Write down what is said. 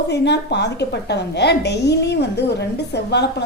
சோகையினால் பாதிக்கப்பட்டவங்க டெய்லியும் வந்து ஒரு 2 செவ்வாழைப்பழம்.